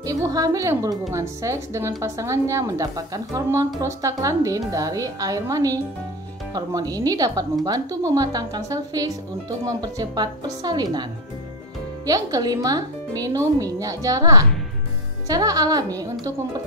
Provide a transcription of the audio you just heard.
Ibu hamil yang berhubungan seks dengan pasangannya mendapatkan hormon prostaglandin dari air mani. Hormon ini dapat membantu mematangkan serviks untuk mempercepat persalinan. Yang kelima, minum minyak jarak. Cara alami untuk